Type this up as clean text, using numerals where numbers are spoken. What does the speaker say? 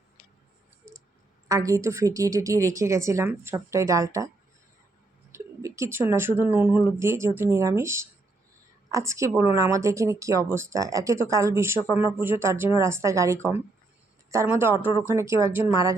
আগেই তো ফেটিয়ে টেটিয়ে রেখে গেছিলাম সবটাই ডালটা, কিচ্ছু না, শুধু নুন হলুদ দিয়ে, যেহেতু নিরামিষ। আজকে বলুন আমাদের এখানে কী অবস্থা। একে তো কাল বিশ্বকর্মা পুজো, তার জন্য রাস্তায় গাড়ি কম, তার মধ্যে অটোর ওখানে কেউ একজন মারা।